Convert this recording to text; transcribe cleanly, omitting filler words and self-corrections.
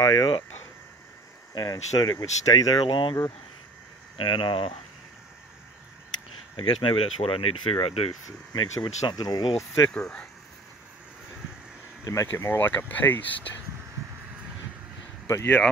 Up, and so that it would stay there longer. And I guess maybe that's what I need to figure out to do. Mix it with something a little thicker to make it more like a paste. But yeah,